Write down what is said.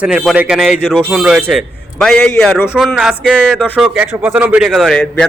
এরপরে এখানে এই যে রসুন রয়েছে ভাই, এই রসুন আজকে দর্শক 195 টাকা দরে।